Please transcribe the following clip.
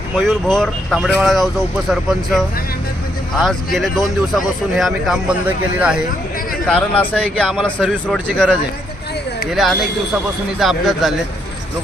मयूर भोर, तांबडेमळा गावचा उपसरपंच. आज गेले 2 दिवसापासून हे आम्ही काम बंद केलेलं आहे. कारण असं आहे की आम्हाला सर्व्हिस रोडची गरज आहे. गेल्या अनेक दिवसापासून इथे अपघात झालेत.